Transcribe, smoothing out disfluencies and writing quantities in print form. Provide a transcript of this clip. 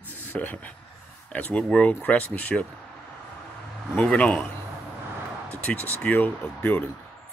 That's Woodworld Craftsmanship. Moving on to teach a skill of building.